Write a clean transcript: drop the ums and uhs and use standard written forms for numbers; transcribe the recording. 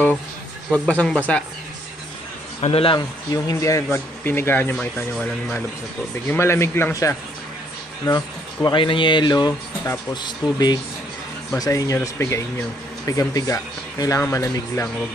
Wag basang-basa. Ano lang, yung hindi ay pag pinigaan nyo, makita nyo walang lumalabas na tubig. Yung malamig lang siya, no? Kuha kayo ng yelo, tapos tubig, basahin nyo, tapos pigain nyo. Pigang-piga. Kailangan malamig lang, wag.